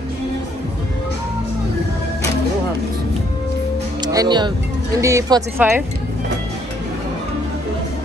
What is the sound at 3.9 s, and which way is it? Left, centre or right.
Music, centre.